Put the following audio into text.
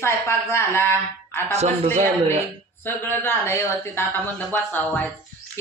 स्वयंपाक झाला आता. समजा बसले झालं. आपले. सगळं झालं व्यवस्थित. आता म्हणलं बसावं.